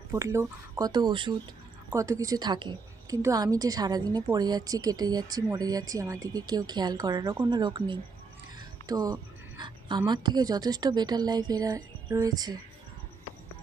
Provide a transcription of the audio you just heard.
পড়লেও কত ওষুধ, কত কিছু থাকে, কিন্তু আমি যে সারাদিনে পড়ে যাচ্ছি, কেটে যাচ্ছি, মরে যাচ্ছি, আমার দিকে কেউ খেয়াল করারও কোনো লোক নেই। তো আমার থেকে যথেষ্ট বেটার লাইফ এরা রয়েছে।